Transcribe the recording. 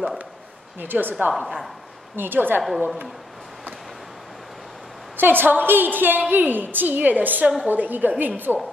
了，你就是到彼岸，你就在波罗蜜。所以从一天日以继夜的生活的一个运作。